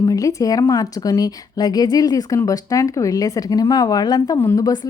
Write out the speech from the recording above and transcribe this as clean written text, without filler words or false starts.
మళ్ళీ చీర మార్చుకొని లగేజీలు తీసుకుని బస్ స్టాండ్కి వెళ్ళేసరికి మా వాళ్ళంతా ముందు బస్సులో.